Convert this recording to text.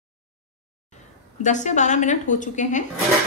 10 से 12 मिनट हो चुके हैं।